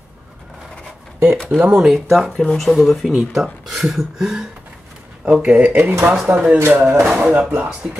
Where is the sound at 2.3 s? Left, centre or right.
Centre.